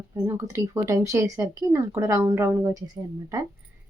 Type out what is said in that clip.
ఒక 3-4 టైమ్స్ చేసేసరికి నాకు కూడా రౌండ్ రౌండ్గా వచ్చేసాయి అనమాట.